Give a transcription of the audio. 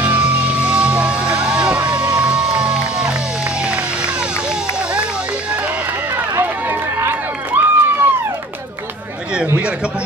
Thank you. We got a couple.